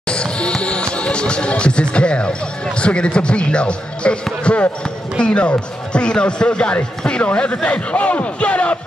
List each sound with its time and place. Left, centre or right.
0.1 s speech: left